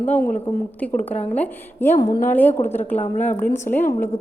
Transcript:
அவங்களுக்கு முக்தி கொடுக்குறாங்களே, ஏன் முன்னாலேயே கொடுத்துருக்கலாம்ல அப்படின்னு சொல்லி நம்மளுக்கு.